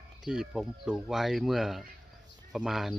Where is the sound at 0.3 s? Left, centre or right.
Centre.